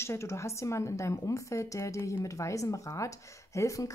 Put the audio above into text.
Du hast jemanden in deinem Umfeld, der dir hier mit weisem Rat helfen